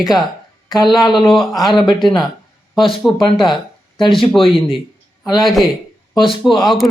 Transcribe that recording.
ఇక కల్లాలలో ఆరబెట్టిన పసుపు పంట తడిసిపోయింది. అలాగే పసుపు ఆకులు.